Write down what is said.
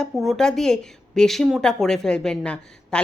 পুরোটা দিয়ে বেশি মোটা করে ফেলবেন না, তাহলে।